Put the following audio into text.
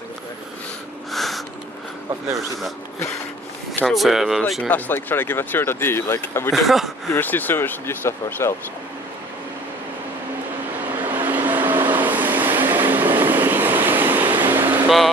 I've never seen that. Can't say I've ever seen it. Us like trying to give a tour to Dundee, like, and we don't, we've seen so much new stuff ourselves. Bye.